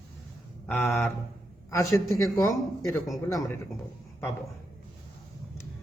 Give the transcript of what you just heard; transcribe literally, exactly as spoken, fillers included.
আর আশির থেকে কম এরকম করলে আমরা এরকম পাবো।